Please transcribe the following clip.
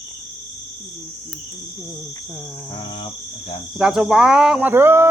ครับ อาจารย์ อาจารย์สมหวังมาเถอะ